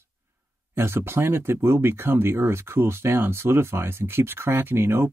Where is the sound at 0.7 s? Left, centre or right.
Right.